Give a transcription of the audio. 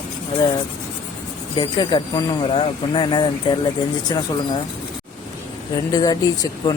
அதை டெக்கை கட் பண்ணுங்கிறா. அப்படின்னா என்னதுன்னு தெரில, தெரிஞ்சிச்சுன்னா சொல்லுங்கள். ரெண்டு தாட்டி செக் பண்ண.